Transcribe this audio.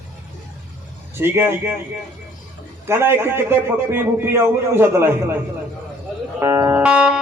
ٹھیک ہے۔ کہندا اک کتے پپی پپی آ، اوہ وی سد لے۔